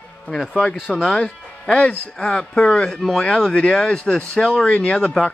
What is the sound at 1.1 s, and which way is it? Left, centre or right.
Speech, left.